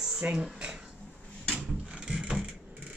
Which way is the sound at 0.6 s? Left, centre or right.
Centre.